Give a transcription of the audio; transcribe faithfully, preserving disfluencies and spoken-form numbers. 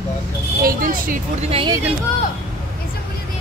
एक दिन street food दिखाएंगे, एक दिन।